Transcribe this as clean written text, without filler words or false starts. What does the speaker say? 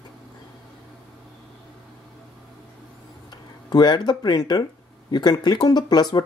To add the printer, you can click on the plus button.